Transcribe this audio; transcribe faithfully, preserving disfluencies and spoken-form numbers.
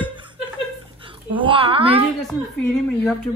What? Maybe it doesn't feed him and you have to.